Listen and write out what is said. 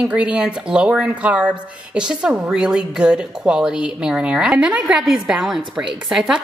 Ingredients, lower in carbs. It's just a really good quality marinara. And then I grabbed these balance breaks. I thought